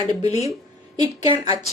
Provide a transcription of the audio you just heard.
And believe it can achieve.